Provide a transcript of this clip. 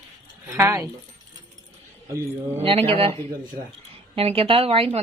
Hi. ஐயோ, எனக்கு ஏதாவது வாங்கிட்டு.